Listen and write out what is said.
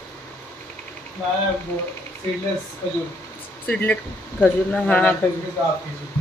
नाही, सीडलेस खजूर. सीडलेस खजूर ना? हा, खजूर. Half KG.